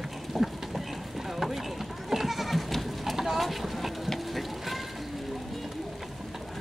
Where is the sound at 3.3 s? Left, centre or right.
Centre.